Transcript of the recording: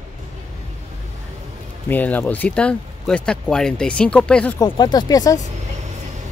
Miren la bolsita, cuesta 45 pesos. ¿Con cuántas piezas?